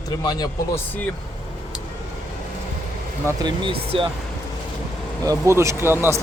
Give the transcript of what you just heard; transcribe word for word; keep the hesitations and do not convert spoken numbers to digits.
Тримання в полосі на три місця. Е, Будочка у нас.